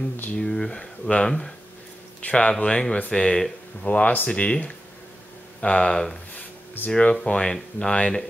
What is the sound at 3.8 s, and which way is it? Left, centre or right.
Speech, left.